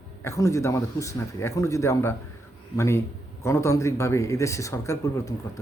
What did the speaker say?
এখনও যদি আমাদের হুঁশ না ফিরে, এখনও যদি আমরা মানে গণতান্ত্রিকভাবে এদেশে সরকার পরিবর্তন করতে।